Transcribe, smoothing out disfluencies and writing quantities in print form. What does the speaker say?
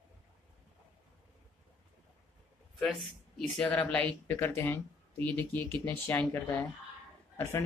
Friends, इसे अगर आप लाइट पे करते हैं तो ये देखिए कितने शाइन करता है। और फ्रेंड्स।